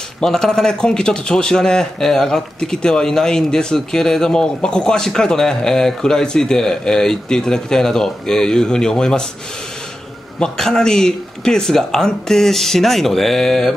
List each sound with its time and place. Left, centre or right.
0.2 s speech: centre
10.4 s speech: centre